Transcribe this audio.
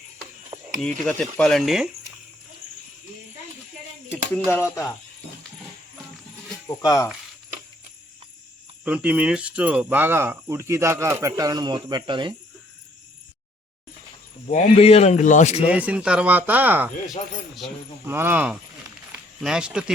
నీట్గా తిప్పాలండి. తిప్పిన తర్వాత ఒక 20 మినిట్స్ బాగా ఉడికిదాకా పెట్టాలని మూత పెట్టాలి. బాంబు వేయాలండి లాస్ట్లో. వేసిన తర్వాత మనం నెక్స్ట్.